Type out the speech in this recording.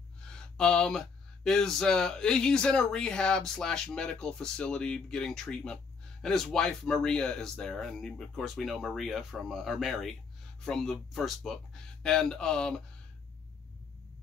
He's in a rehab slash medical facility getting treatment, and his wife Maria is there, and of course we know Maria from, or Mary from the first book, and.